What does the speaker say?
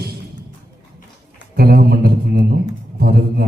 കലാമണ്ഡലത്തിൽ നിന്നും.